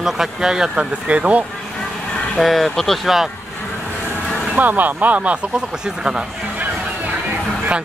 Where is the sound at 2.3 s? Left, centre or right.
Centre.